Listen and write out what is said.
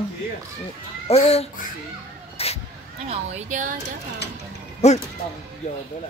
Ê, ê. Nó ngồi chứ chết rồi. Ê.